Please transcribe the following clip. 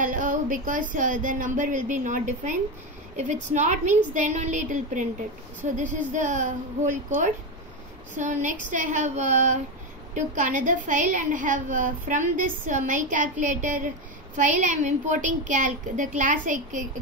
Allow because the number will be not defined. If it's not means then only it will print it. So this is the whole code. So next I have took another file and have from this myCalculator file I am importing calc, the class I